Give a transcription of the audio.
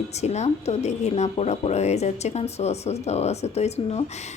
নিচ্ছিলাম, তো দেখি না পোড়া পোড়া হয়ে যাচ্ছে, কারণ সোয়া সস দেওয়া আছে, তো এই জন্য।